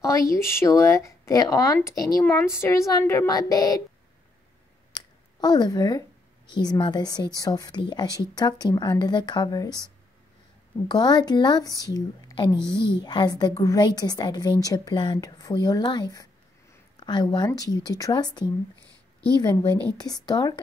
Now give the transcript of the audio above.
Are you sure there aren't any monsters under my bed? Oliver, his mother said softly as she tucked him under the covers, God loves you and He has the greatest adventure planned for your life. I want you to trust Him, even when it is dark.